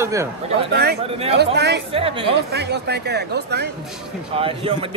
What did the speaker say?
Go stank. Go stank. Go stank. Go stank ass. Go stank. All right, yo, my.